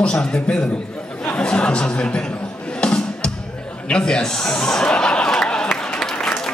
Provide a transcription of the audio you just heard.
Cosas de Pedro. Cosas de Pedro. Gracias.